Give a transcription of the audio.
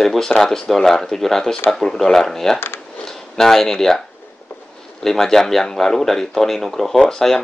1100 dolar, 740 dolar nih ya. Nah, ini dia. 5 jam yang lalu dari Tony Nugroho, saya